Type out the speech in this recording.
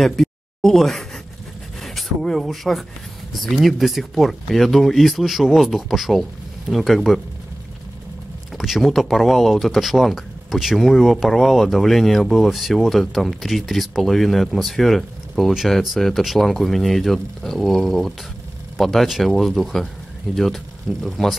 Пи***ло, что у меня в ушах звенит до сих пор. Я думаю, и слышу, воздух пошел. Ну, как бы, почему-то порвало вот этот шланг. Почему его порвало? Давление было всего-то там 3-3,5 атмосферы. Получается, этот шланг у меня идет, вот подача воздуха идет в